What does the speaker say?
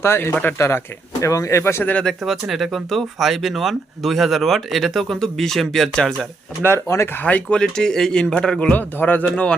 ইনভার্টারটা রাখে। এবং এই পাশে যেটা দেখতে পাচ্ছেন এটা কিন্তু 5 in 1 2000 watt, এটাতেও কিন্তু 20 এম্পিয়ার চার্জার। আপনার অনেক হাই কোয়ালিটি এই ইনভার্টারগুলো ধরার জন্য।